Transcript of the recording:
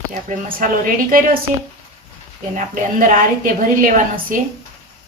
જે આપણે મસાલો રેડી કર્યો છે તેને આપણે અંદર આ રીતે ભરી લેવાનો છે.